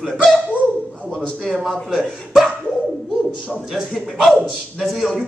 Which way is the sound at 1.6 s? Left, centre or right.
Centre.